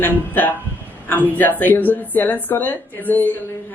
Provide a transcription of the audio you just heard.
না মিথ্যা, আমি যাচাই। কেউ যদি চ্যালেঞ্জ করে যে।